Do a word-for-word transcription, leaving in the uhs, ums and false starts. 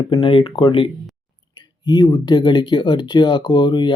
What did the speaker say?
ನೆನಪಿನಲ್ಲಿ ಇಟ್ಕೊಳ್ಳಿ. ಈ ಹುದ್ದೆಗಳಿಗೆ ಅರ್ಜಿ ಹಾಕುವವರು.